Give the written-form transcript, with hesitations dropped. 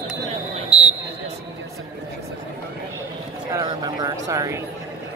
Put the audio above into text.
I don't remember. Sorry.